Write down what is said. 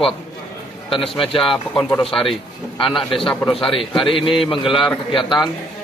Tenis meja Pekon Podosari, anak desa Podosari. Hari ini menggelar kegiatan